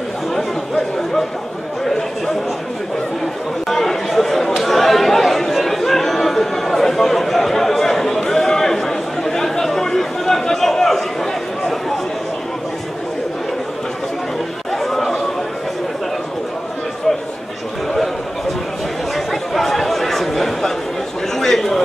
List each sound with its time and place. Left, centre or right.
0.4 s chatter: centre
3.6 s chatter: centre
14.7 s chatter: centre
19.1 s chatter: centre
21.4 s a sound: centre